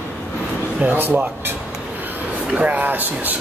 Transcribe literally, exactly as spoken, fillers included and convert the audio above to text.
Yeah, it's locked. Gracias.